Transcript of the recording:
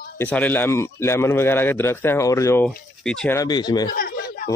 ये सारे लेमन वगैरह के दरख्त हैं और जो पीछे है ना बीच में।